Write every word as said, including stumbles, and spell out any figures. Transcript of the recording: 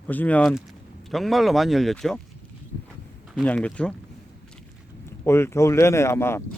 보시면 정말로 많이 열렸죠? 흰양배추. 올 겨울 내내 아마.